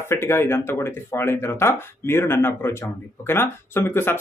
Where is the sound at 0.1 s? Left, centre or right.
Left.